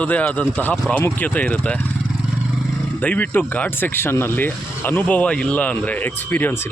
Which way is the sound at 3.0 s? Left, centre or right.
Centre.